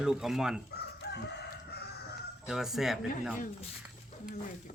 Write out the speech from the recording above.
ลูกอัลมอนด์ แต่ว่าแซ่บเลยพี่น้อง